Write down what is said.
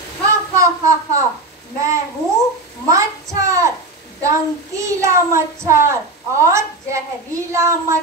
हा हा हा हा, मैं हूँ मच्छर, डंकीला मच्छर और जहरीला।